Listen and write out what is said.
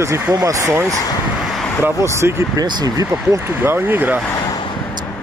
As informações para você que pensa em vir para Portugal e migrar.